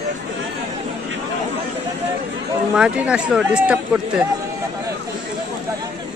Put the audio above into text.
Martin আসলো disturb করতে।